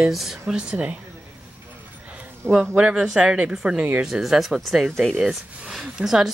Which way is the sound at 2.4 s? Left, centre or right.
Right.